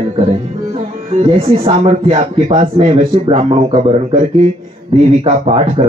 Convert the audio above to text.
करें। जैसी सामर्थ्य आपके पास में वैसे ब्राह्मणों का वर्ण करके देवी का पाठ कर।